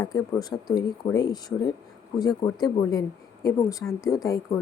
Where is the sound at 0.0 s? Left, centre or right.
Centre.